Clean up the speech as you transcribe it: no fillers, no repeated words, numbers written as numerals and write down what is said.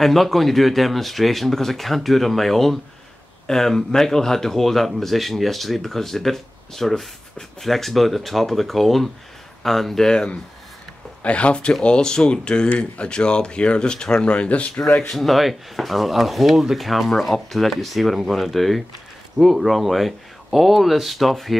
I'm not going to do a demonstration because I can't do it on my own. Michael had to hold that in position yesterday because it's a bit sort of flexible at the top of the cone, and I have to also do a job here. I'll just turn around this direction now, and I'll hold the camera up to let you see what I'm going to do. Whoa, wrong way. All this stuff here.